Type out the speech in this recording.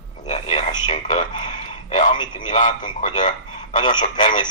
Ugye élhessünk. Amit mi látunk, hogy nagyon sok természeti